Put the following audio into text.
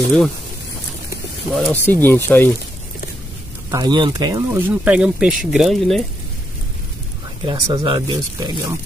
Viu? Agora é o seguinte aí. Tá indo, tá indo. Hoje não pegamos peixe grande, né? Mas graças a Deus pegamos.